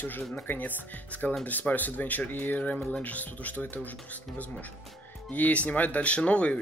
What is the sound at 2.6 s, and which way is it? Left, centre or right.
Speech, left.